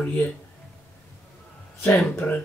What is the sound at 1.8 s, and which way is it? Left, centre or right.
Speech, left.